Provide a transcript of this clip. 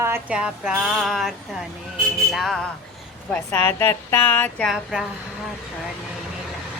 प्रार्थनेला, बसा दत्ताच्या प्रार्थनेला.